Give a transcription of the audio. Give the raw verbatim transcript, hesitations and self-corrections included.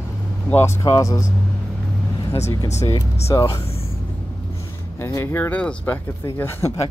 Lost causes, as you can see. So, and hey, here it is back at the uh, back.